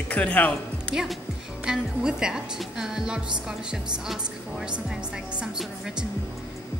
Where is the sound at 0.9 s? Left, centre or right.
Centre.